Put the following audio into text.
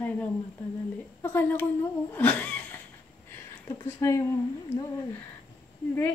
Ay, ng mata, dali. Akala ko noo. Tapos na yung noo eh. Hindi.